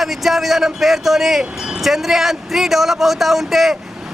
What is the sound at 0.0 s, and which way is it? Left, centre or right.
A man's voice, centre.